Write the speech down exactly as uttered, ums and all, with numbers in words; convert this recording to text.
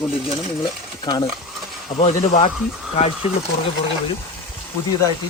കൊണ്ടിരിക്കുകയാണ്, നിങ്ങൾ കാണുക. അപ്പോൾ ഇതിന്റെ ബാക്കി കാഴ്ചകൾ പുറകെ പുറകെ വരും. പുതിയതായിട്ട്.